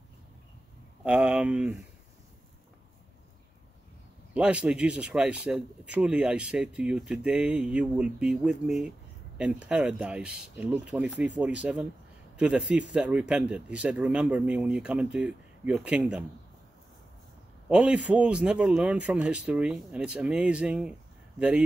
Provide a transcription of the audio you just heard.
Lastly, Jesus Christ said, "Truly I say to you, today you will be with me in paradise." In Luke 23:47, to the thief that repented. He said, "Remember me when you come into your kingdom." Only fools never learn from history, and it's amazing that